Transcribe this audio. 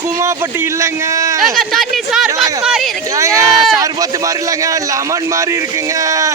கூமாப்பட்டி இல்லைங்க. தண்ணி சர்பத் மாதிரி இருக்குங்க. சர்பத்து மாதிரி இல்லைங்க, லெமன் மாதிரி இருக்குங்க.